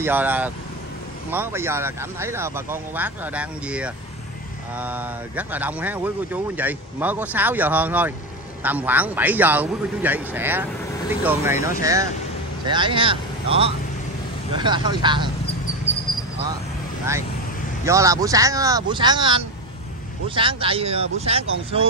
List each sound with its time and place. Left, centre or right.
0.0 s speech: centre
16.1 s a sound: centre
17.8 s speech: centre